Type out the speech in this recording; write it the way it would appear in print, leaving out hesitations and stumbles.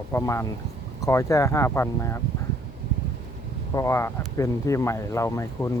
ประมาณขอแค่5,000นะครับ เพราะว่าเป็นที่ใหม่เราไม่คุ้น